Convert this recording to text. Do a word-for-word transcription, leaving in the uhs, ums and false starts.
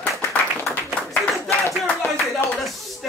See, this dietary law, you say, oh, that's,